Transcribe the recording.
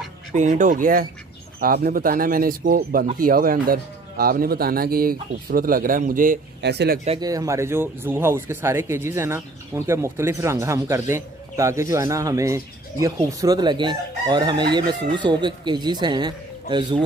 Paint हो गया है। आपने बताना, मैंने इसको बंद किया हुआ है अंदर, आपने बताना कि ये खूबसूरत लग रहा है। मुझे ऐसे लगता है कि हमारे जो ज़ू हाउस के सारे केजीज़ हैं ना, उनके मुख्तलिफ रंग हम कर दें ताकि जो है ना हमें ये खूबसूरत लगें और हमें ये महसूस हो कि केजीज़ हैं ज़ू।